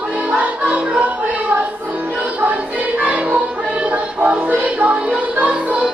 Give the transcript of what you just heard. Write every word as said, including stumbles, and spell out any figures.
Купила, то пропила, сукню доньці не купила, кози доню до.